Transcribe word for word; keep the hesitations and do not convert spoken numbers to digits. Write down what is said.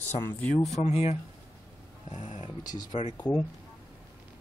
Some view from here, uh, which is very cool.